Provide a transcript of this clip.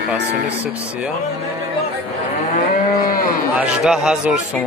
Фасони сибсия 18 000 сомон.